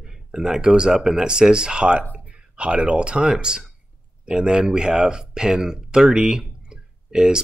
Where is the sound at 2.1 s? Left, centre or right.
Right.